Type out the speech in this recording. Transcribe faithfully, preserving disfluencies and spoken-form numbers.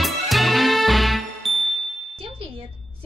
Всем привет!